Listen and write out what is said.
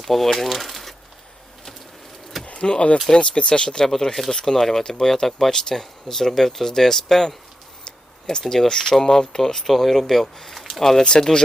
Положенні. Ну, але в принципі це ще треба трохи досконалювати, бо я так, бачите, зробив то з ДСП. Ясне діло, що мав, то з того і робив. Але це дуже.